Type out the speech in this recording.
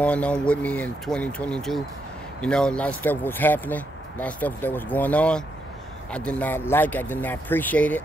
Going on with me in 2022. You know, a lot of stuff was happening, a lot of stuff that was going on. I did not like, I did not appreciate it.